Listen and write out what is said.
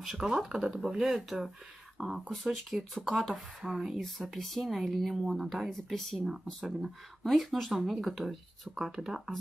В шоколад, когда добавляют кусочки цукатов из апельсина или лимона, да, из апельсина особенно. Но их нужно уметь готовить, цукаты, да. А